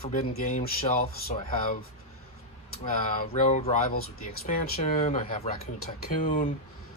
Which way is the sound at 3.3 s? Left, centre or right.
Centre.